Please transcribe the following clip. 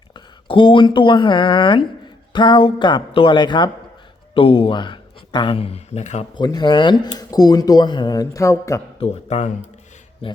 คูณตัวหารเท่ากับตัวอะไรครับ ตัวตั้งนะครับ ผลหารคูณตัวหารเท่ากับตัวตั้ง นะ